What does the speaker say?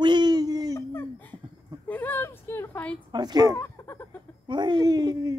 Wee! I'm scared of heights. I'm scared. Wee!